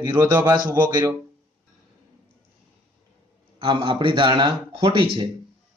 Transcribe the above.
વિરોધાભાસ ઊભો કર્યો. આમ આપણી ધારણા ખોટી છે.